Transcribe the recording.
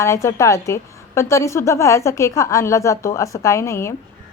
आणायचं टाळते, पण तरीसुद्धा बाहेरचा केक हा आणला जातो, असं काही नाही आहे.